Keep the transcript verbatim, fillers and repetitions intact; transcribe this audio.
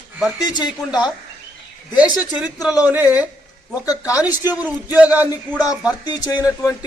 భర్తీ చేయకుండా దేశ చరిత్రలోనే ఒక కానిస్టేబుల్ ఉద్యోగాన్ని కూడా భర్తీ చేయనటువంటి.